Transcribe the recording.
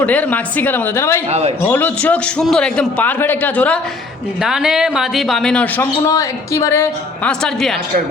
Maksi colour মধ্যে, তাই না ভাই? হ্যাঁ ভাই। হলুদ চোখ, সুন্দর, একদম পারফেক্ট একটা জোড়া। ডানে মাদি, বামে নর, সম্পূর্ণ একেবারে master pair. Master.